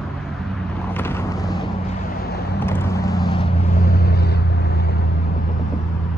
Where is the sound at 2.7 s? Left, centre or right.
Centre.